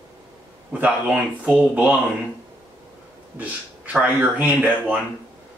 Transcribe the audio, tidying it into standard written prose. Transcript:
Without going full blown, just try your hand at one.